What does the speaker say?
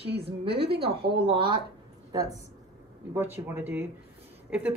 She's moving a whole lot. That's what you want to do. If the